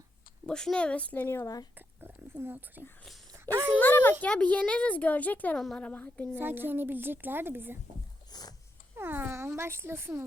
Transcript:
Boşuna hevesleniyorlar. Kanka, ben şuna oturayım. Ya şunlara bak ya, bir yeneriz görecekler onlar ama günlerini. Sanki yenebilecekler de bizi. Ha, başlasın.